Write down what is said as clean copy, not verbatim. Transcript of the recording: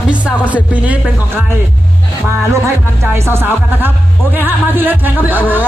มิสซาวคอนเซ็ปต์ปีนี้เป็นของใคร มาร่วมให้กำลังใจสาวๆกันนะครับ โอเคฮะ มาที่เลนแข่งครับพี่ ครับผม